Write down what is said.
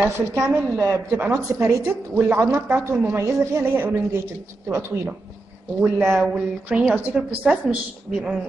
في ال camel بتبقى not separated، والعظمة بتاعته المميزة فيها اللي هي elongated، بتبقى طويلة، وال cranial articular process مش بيبقى.